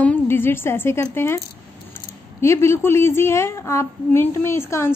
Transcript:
हम डिजिट्स ऐसे करते हैं। ये बिल्कुल इजी है, आप मिनट में इसका आंसर।